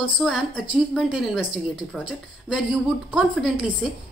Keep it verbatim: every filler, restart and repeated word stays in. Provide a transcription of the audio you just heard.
Also an achievement in investigatory project where you would confidently say.